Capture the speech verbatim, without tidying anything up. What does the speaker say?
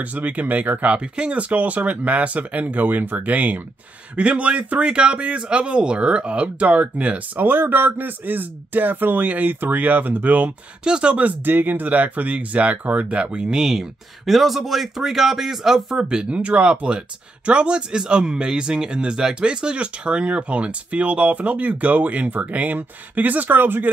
So that we can make our copy of King of the Skull Servant massive and go in for game. We then play three copies of Allure of Darkness. Allure of Darkness is definitely a three of in the build, just help us dig into the deck for the exact card that we need. We then also play three copies of Forbidden Droplets. Droplets is amazing in this deck to basically just turn your opponent's field off and help you go in for game, because this card helps you get